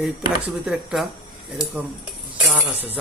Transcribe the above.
এই ফ্লাক্সের ভিতরে একটা এরকম জার আছে।